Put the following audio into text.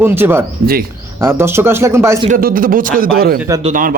কঞ্চি but. জি। আর দর্শক আসলে একদম 22 লিটার দুধ দিতে বুঝ করে দিতে পারবেন। লিটার দুধ আমার।